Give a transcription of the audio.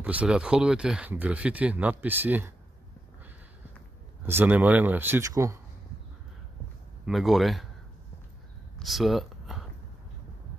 Представляват ходовете, графити, надписи. Занемарено е всичко. Нагоре са